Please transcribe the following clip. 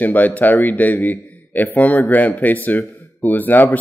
By Tyree Davy, a former Grant pacer who is now.